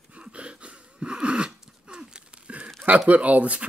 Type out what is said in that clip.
I put all the